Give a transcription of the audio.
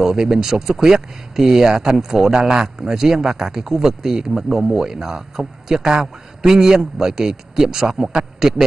Đối với bệnh sốt xuất huyết thì thành phố Đà Lạt nói riêng và các cái khu vực thì mật độ muỗi nó không chưa cao. Tuy nhiên, với cái kiểm soát một cách triệt để.